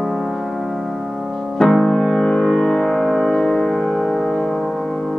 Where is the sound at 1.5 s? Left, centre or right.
Centre.